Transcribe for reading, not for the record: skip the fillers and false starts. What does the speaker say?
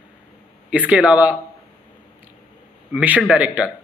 इसके अलावा mission director.